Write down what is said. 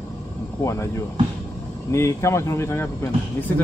Mkuu anajua. Ni kama kilomita ngapi kwenda? Ni 6.